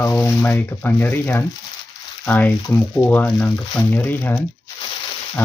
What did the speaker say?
Taong may kapangyarihan ay kumukuha ng kapangyarihan.